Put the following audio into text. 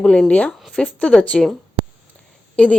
India. ఫిఫ్త్ది వచ్చి ఇది.